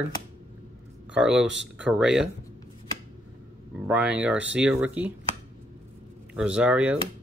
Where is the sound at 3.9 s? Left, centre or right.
Centre.